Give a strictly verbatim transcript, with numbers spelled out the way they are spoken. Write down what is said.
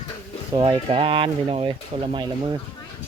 ซอยกันพี่น้องเอ้ยคนละไม้ละมือ